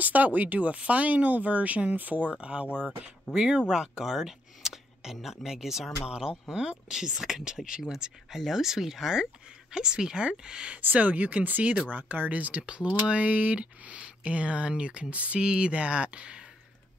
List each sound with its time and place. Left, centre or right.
0.0 s speech: right
2.3 s speech: right
10.8 s speech: right